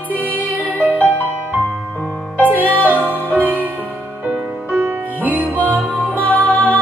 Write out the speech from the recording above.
Dear, tell me you are mine.